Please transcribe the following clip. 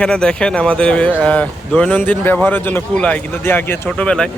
এখানে দেখেন আমাদের দৈনন্দিন ব্যবহারের জন্য কুলা, এগুলো দিয়ে আগে ছোটবেলায়।